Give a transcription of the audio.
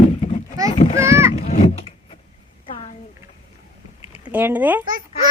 ఏంటిది?